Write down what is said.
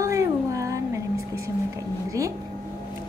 Hello everyone, my name is Keisha Monica Indri.